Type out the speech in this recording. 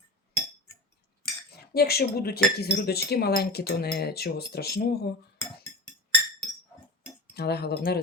Якщо будуть якісь грудочки маленькі, то нічого страшного. Але головне.